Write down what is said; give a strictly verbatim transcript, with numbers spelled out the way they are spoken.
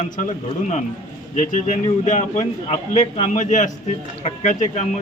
माणसाला घडून आणू, ज्याच्या ज्यांनी उद्या आपण आपले कामं जे असतील, हक्काचे कामं.